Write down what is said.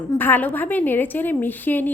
ভালোভাবে নেড়েচেড়ে মিশিয়ে।